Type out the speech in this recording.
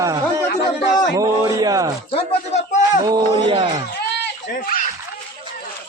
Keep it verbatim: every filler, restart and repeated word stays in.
Ganpati Bappa Morya. Ganpati Bappa Morya.